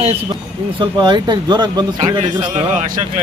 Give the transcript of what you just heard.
ಹಿಂಗೆ ಸ್ವಲ್ಪ ಹೈಟಾಗಿ ಜೋರಾಗಿ ಬಂದು ಸ್ಪೀಡಲ್ಲಿ ಎಗರಿಸ್ತು.